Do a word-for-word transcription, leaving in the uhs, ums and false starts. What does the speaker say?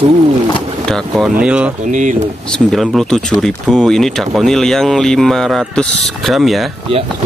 Dakonil sembilan puluh tujuh ribu. Ini dakonil yang lima ratus gram ya. Ya.